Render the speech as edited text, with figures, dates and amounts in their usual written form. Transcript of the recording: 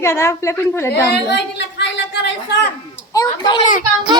आता आपल्या पण ठेवल्या जांभळं. खायला करायचं.